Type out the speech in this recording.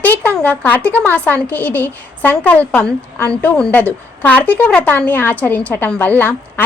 ప్రత్యేకంగా కార్తీక మాసానికి ఇది సంకల్పం అంటూ ఉండదు. కార్తీక వ్రతాన్ని ఆచరించటం వల్ల